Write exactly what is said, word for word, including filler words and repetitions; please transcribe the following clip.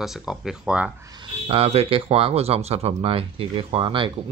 Ta sẽ có cái khóa. À, về cái khóa của dòng sản phẩm này thì cái khóa này cũng.